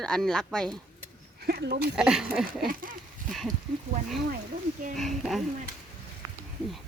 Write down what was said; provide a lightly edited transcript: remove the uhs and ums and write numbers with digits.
อันลักไป ลมแกง มันควรน้อยลมแกงมัด